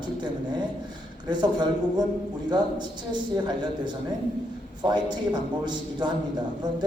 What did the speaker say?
때문에 그래서 결국은 우리가 스트레스에 관련돼서는 fight의 방법을 쓰기도 합니다. 그런데